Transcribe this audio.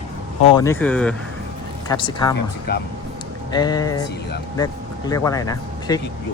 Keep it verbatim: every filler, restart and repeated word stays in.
โอ้นี่คือ capsicum Capsicum เอ๊ะ สีเหลือง เรียกเรียกว่าอะไรนะ พริก พริกหยว